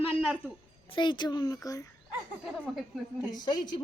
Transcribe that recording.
म्हणणार तू? सईची मम्मी कोण? सईची.